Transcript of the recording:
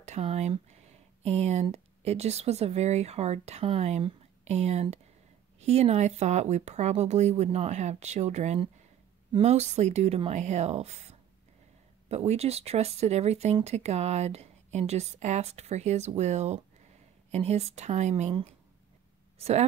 Time, and it just was a very hard time, and he and I thought we probably would not have children, mostly due to my health. But we just trusted everything to God and just asked for His will and His timing. So